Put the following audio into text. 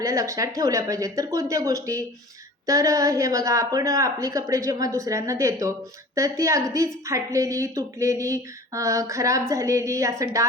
लक्षात ठेवल्या पाहिजेत. तर कोणत्या गोष्टी? तर हे बघा, आपण आपली कपडे जेव्हा दुसऱ्यांना देतो तर ती अगदीच फाटलेली, तुटलेली, खराब झालेली, असं डाग.